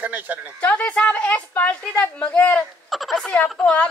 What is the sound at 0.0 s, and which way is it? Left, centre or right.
Speech, right.